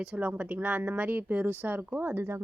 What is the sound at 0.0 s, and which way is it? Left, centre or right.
Speech, centre.